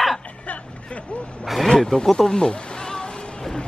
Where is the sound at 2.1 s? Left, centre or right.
Left.